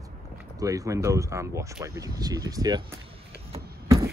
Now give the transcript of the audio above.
Glazed windows and wash wipe, as you can see just here.